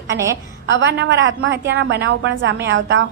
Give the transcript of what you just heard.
અને અવારનવાર આત્મહત્યાના બનાવો પણ સામે આવતા.